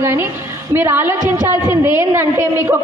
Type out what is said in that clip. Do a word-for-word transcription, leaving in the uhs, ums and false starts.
కానీ మీరు ఆలోచించాల్సింది ఏంటంటే మీకు.